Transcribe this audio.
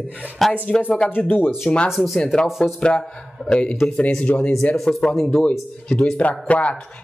Ah, e se tivesse colocado de duas, se o máximo central fosse para interferência de ordem 0, fosse para ordem 2, de 2 para 4.